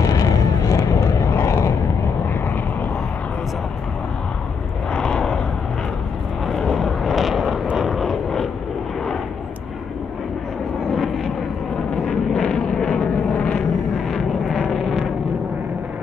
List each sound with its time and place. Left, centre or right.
0.0 s vehicle: left
4.9 s vehicle: left
6.6 s vehicle: left
11.9 s vehicle: left